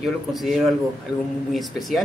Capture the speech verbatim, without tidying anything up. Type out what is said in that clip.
Yo lo considero algo, algo muy, muy especial.